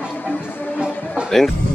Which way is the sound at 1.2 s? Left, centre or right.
Centre.